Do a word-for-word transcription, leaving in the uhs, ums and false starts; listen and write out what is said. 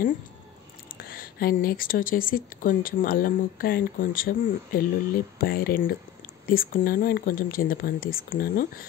And next వచ్చేసి కొంచెం అల్లం ముక్క అండ్ కొంచెం వెల్లుల్లిపాయ రెండు తీసుకున్నాను. అండ్ కొంచెం చింతపండు తీసుకున్నాను.